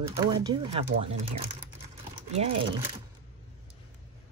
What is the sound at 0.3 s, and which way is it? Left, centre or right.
Speech, centre.